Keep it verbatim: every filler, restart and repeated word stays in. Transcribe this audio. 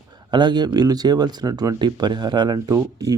అలాగే వీళ్ళు చేయవలసినటువంటి పరిహారాలంటూ ఈ.